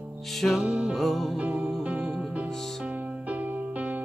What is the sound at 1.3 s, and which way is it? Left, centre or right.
Music, right.